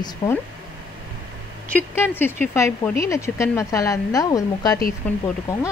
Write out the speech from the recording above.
Spoon. Chicken 65 பொடி இல்லை chicken masala இருந்தால் ஒரு 3/4 டீஸ்பூன் போட்டுக்கோங்க.